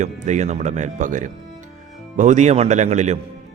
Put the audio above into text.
ദൈവം നമ്മുടെ മേൽ പകരും. ഭൗതിക മണ്ഡലങ്ങളിലും.